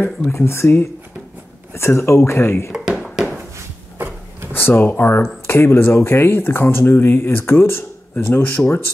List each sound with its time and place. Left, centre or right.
0.3 s speech: left
3.5 s a sound: right
4.5 s speech: left